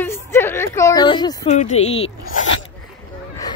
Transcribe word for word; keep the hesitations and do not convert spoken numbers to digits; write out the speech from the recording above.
Still recording. Delicious food to eat.